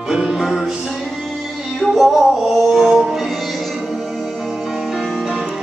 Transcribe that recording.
When mercy walked in.